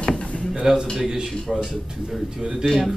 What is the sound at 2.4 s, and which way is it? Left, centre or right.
Speech, centre.